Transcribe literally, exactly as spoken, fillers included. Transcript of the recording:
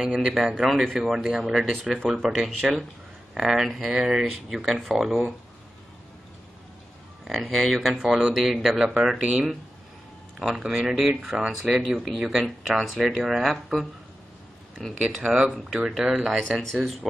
In the background if you want the AMOLED display full potential. And here you can follow and here you can follow the developer team on community, translate, you, you can translate your app, GitHub, Twitter, licenses.